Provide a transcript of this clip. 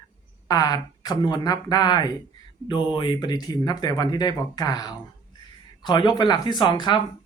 อาจคำนวณนับได้โดยปฏิทินนับแต่วันที่ได้บอกกล่าว ขอยกเป็นหลักที่2ครับ